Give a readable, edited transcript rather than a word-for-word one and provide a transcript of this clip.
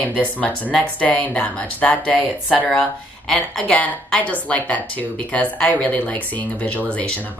And this much the next day, and that much that day, etc. And again, I just like that too because I really like seeing a visualization of